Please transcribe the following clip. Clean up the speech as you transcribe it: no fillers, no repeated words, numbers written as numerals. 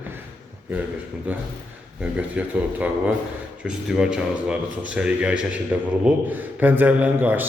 Belə bir burada növbəti yataq otağı var. Görürsünüz, divar kağızları da çox səliqəli şəkildə vurulub. Pəncərələrin qarşısı.